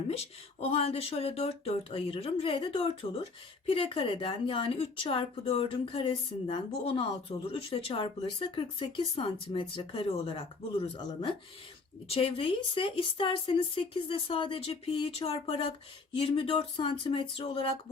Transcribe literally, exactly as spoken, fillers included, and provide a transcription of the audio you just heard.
O halde şöyle dört dört ayırırım. R de dört olur. Pi r kareden yani üç çarpı dördün karesinden bu on altı olur. üç ile çarpılırsa kırk sekiz santimetre kare olarak buluruz alanı. Çevreyi ise isterseniz sekiz ile sadece pi'yi çarparak yirmi dört santimetre olarak